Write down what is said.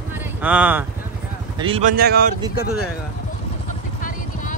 हाँ रील बन जाएगा और दिक्कत हो जाएगा।